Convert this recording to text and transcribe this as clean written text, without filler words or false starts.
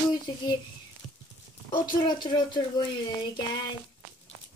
Ki otur otur otur boyun gel.